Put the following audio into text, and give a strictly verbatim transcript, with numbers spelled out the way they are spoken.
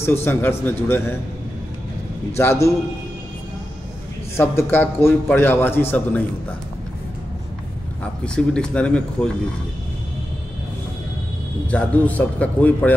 से उस संघर्ष में जुड़े हैं। जादू शब्द का कोई पर्यायवाची शब्द नहीं होता, आप किसी भी डिक्शनरी में खोज लीजिए, जादू शब्द का कोई पर्याय।